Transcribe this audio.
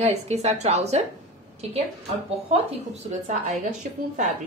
इसके साथ ट्राउजर, ठीक है, और बहुत ही खूबसूरत सा आएगा शिफॉन फैब्रिक।